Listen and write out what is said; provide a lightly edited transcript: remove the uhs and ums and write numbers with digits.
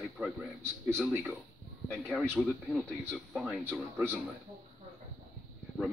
Programs is illegal and carries with it penalties of fines or imprisonment.